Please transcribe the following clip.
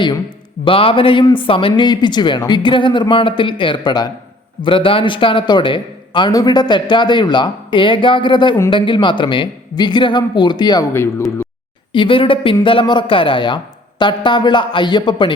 ഭാവനയും സമന്വയിപ്പിച്ചു വേണം വിഗ്രഹ നിർമ്മാണത്തിൽ ഏർപ്പെടാൻ. വ്രതാനുഷ്ഠാനത്തോടെ അണുവിട തെറ്റാതെയുള്ള ഏകാഗ്രത ഉണ്ടെങ്കിൽ മാത്രമേ വിഗ്രഹം പൂർത്തിയാവുകയുള്ളൂ. ഇവരുടെ പിന്തലമുറക്കാരായ തട്ടാവിള അയ്യപ്പ.